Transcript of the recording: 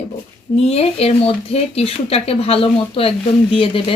নিয়ে এর মধ্যে টিস্যুটাকে ভালো মতো একদম দিয়ে দেবেন।